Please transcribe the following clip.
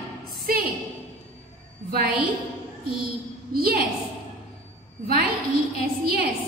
Say. Y E yes. Y E S yes.